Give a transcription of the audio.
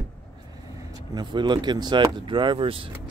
And if we look inside the driver's